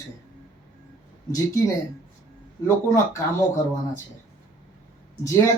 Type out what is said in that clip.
જીતીને લોકોના કામો કરવાના છે. જે.